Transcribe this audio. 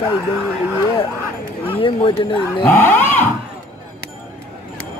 ఆ!